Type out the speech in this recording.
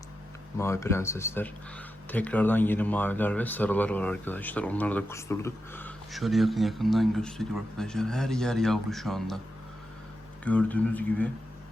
Mavi prensesler. Tekrardan yeni maviler ve sarılar var arkadaşlar. Onları da kusturduk. Şöyle yakın yakından göstereyim arkadaşlar. Her yer yavru şu anda. Gördüğünüz gibi.